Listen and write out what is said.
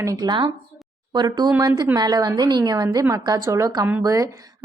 பண்ணிக்கலாம். ஒரு 2 மந்த்துக்கு மேலே வந்து நீங்கள் வந்து மக்காச்சோளம், கம்பு,